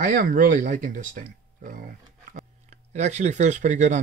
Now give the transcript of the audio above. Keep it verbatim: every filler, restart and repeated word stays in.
I am really liking this thing. So it actually feels pretty good on.